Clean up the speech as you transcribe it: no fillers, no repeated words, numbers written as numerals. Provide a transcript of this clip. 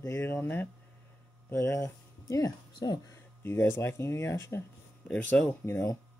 Updated on that. But yeah, so do you guys like Inuyasha? If so, you know,